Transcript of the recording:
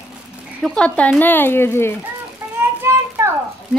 よかったね、ゆり。うん、プレゼント。